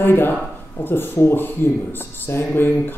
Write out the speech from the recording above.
Made up of the four humours: sanguine,